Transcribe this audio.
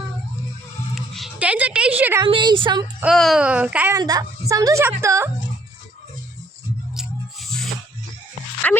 त्यांचं टेन्शन आम्ही काय म्हणता, समजू शकतो. आम्ही.